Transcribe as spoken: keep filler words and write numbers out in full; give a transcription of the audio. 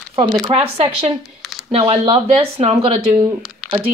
From the craft section. Now I love this. Now I'm gonna do a D.